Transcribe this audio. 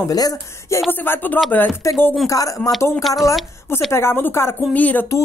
Beleza? E aí você vai pro drop, pegou algum cara, matou um cara lá, você pega a arma do cara com mira, tudo.